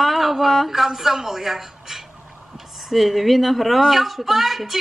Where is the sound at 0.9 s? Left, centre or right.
Centre.